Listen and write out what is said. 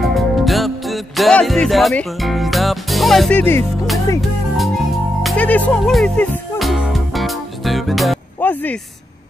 What's this, mommy? Come and see this. Come and see. See this one. What is this? What's this? What's this?